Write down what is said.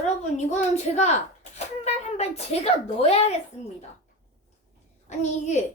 여러분, 이거는 제가 한 발 한 발 제가 넣어야겠습니다. 아니, 이게.